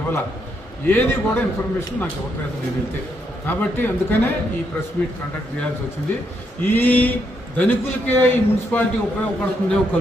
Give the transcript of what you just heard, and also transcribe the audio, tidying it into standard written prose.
ఇవ్వాల, ఏది కూడా ఇన్ఫర్మేషన్ నాకు ఇవ్వట్లేదు నేను వెళ్తే. కాబట్టి అందుకనే ఈ press meet conduct చేయాల్సి వచ్చింది. ఈ ధనికులకే ఈ మున్సిపాలిటీ ఉపయోగపడుతుందేమో.